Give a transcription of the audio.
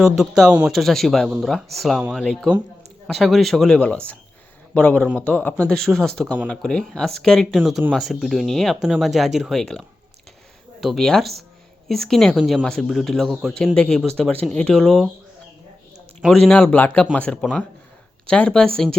উদ্যোক্তা ও মৎস্যচাষী ভাই বন্ধুরা, আসসালামু আলাইকুম। আশা করি সকলেই ভালো আছেন। বরাবরের মতো আপনাদের সুস্বাস্থ্য কামনা করে আজকে আর একটি নতুন মাছের ভিডিও নিয়ে আপনাদের মাঝে হাজির হয়ে গেলাম। তো ভিউয়ার্স, স্ক্রিনে এখন যে মাছের ভিডিওটি লক্ষ্য করছেন দেখেই বুঝতে পারছেন এটি হলো original blood carp মাছের পোনা, 4-5 ইঞ্চি।